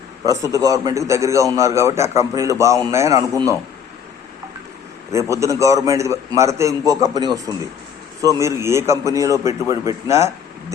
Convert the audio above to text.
ప్రస్తుత గవర్నమెంట్కి దగ్గరగా ఉన్నారు కాబట్టి ఆ కంపెనీలు బాగున్నాయని అనుకుందాం. రేపొద్దున గవర్నమెంట్ మారితే ఇంకో కంపెనీ వస్తుంది. సో మీరు ఏ కంపెనీలో పెట్టుబడి పెట్టినా.